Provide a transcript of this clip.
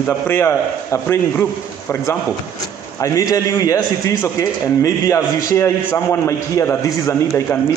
A praying group, for example. I may tell you, yes, it is okay, and maybe as you share it, someone might hear that this is a need I can meet.